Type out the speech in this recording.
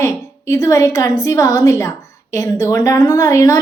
ഇതുവരെ കൺസീവ് ആകുന്നില്ല, എന്തുകൊണ്ടാണെന്നത് അറിയണമല്ലോ.